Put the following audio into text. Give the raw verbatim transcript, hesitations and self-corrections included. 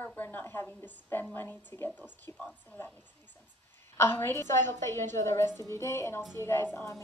We're not having to spend money to get those coupons, if that makes any sense. Alrighty, so I hope that you enjoy the rest of your day, and I'll see you guys on